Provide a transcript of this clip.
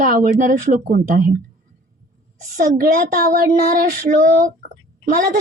आवडणारा श्लोक कोणता आहे? सगळ्यात आवडणारा श्लोक मला तर.